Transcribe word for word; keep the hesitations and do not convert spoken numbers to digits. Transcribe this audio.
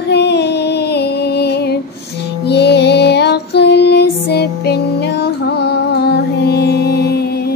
है, ये अक़्ल से पिन्हा है।